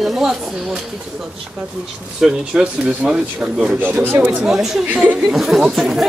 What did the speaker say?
Молодцы, вот пятисоточка, отлично. Все, ничего себе, смотрите, как дорого обошлось. Все вытянули. В общем-то.